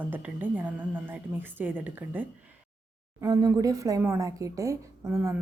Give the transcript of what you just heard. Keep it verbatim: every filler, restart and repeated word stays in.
വന്നിട്ടുണ്ട്. ഞാനൊന്ന് നന്നായിട്ട് മിക്സ് ചെയ്തെടുക്കുന്നുണ്ട്. ഒന്നും കൂടി ഫ്ലെയിം ഓൺ ആക്കിയിട്ട് ഒന്ന്.